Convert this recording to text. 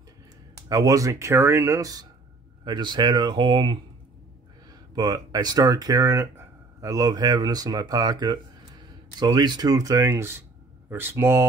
I wasn't carrying this. I just had it at home, but I started carrying it. I love having this in my pocket. So these two things are small.